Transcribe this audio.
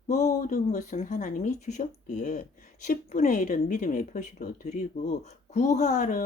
모든 것은 하나님이 주셨기에 10분의 1은 믿음의 표시로 드리고 구할은